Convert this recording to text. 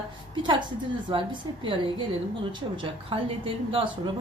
Bir taksidiniz var. Biz hep bir araya gelelim. Bunu çabucak halledelim. Daha sonra